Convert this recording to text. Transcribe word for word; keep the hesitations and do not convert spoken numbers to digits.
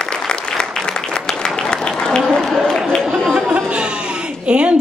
And